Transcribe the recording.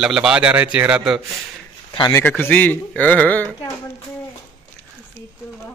लबलबा जा रहा है चेहरा तो खाने का खुशी। ओहो क्या बोलते हैं?